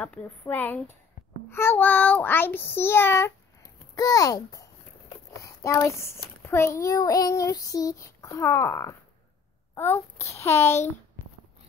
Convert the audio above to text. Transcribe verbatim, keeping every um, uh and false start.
Up your friend. Hello, I'm here. Good. Now let's put you in your seat car. Okay.